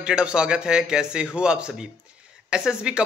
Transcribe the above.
अब स्वागत है। कैसे हो आप सभी? एसएसबी।